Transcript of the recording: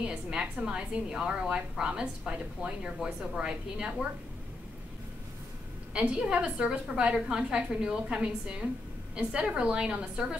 Is maximizing the ROI promised by deploying your voice over IP network? And do you have a service provider contract renewal coming soon? Instead of relying on the service